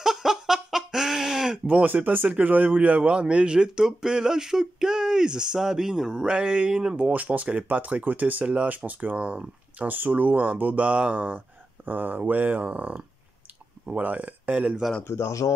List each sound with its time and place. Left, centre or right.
0.0 s a sound: centre
1.9 s speech: right; by 7.0 s centre
7.0 s speech: right
15.0 s speech: left